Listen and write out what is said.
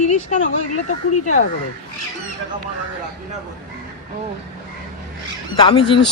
30 কেন গো? এগুলো তো 20 টাকা করে। ও দামি জিনিস।